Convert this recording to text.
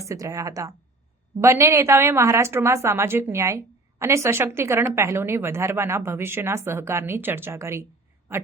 ઉપસ્થિત રહ્યા હતા. બંને નેતાઓએ મહારાષ્ટ્રમાં સામાજિક ન્યાય અને સશક્તિકરણ પહેલોને વધારવાના ભવિષ્યના સહકારની ચર્ચા કરી.